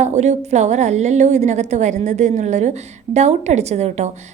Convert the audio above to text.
ഒരു ഫ്ലവർ അല്ലല്ലോ ഇതിനകത്ത് വരുന്നത് എന്നുള്ളൊരു ഡൗട്ട് അടിച്ചത് കേട്ടോ.